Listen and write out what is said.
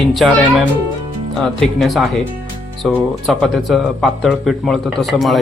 3-4 mm thickness आहे. So चपात्याचं पातळ पीठ मळतं तसं मळायचं.